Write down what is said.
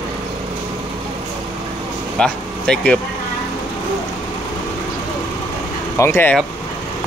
ไปใส่เกือบ ของแท้ครับ